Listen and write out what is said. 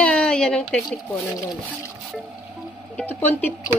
Yan ang technique po ng lola. Ito po ang tip ko.